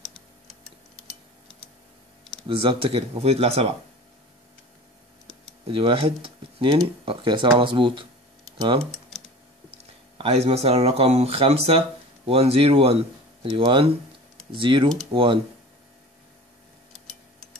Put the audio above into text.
بالظبط كده، المفروض يطلع 7. ادي 1 2، كده 7 مظبوط. تمام. عايز مثلا رقم 5 1 0 1، ادي 1 0 1.